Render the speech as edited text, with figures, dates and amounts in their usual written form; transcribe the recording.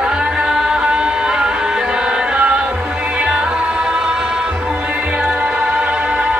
Tanah.